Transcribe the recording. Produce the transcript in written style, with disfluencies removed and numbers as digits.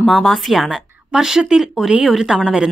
അമാവാസിയാണ്. വർഷത്തിൽ ഒരേ ഒരു തവണ വരുന്ന.